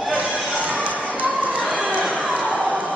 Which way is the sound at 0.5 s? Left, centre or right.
Right.